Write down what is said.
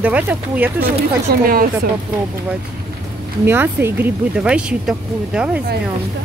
Давай такую, я тоже вот хочу какую-то попробовать. Мясо и грибы. Давай еще и такую, да, возьмем?